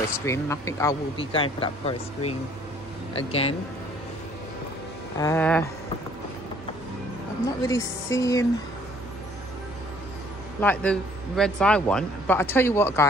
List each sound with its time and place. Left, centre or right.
0.2 s speech: centre
5.2 s speech: centre
7.6 s speech: centre
10.6 s speech: centre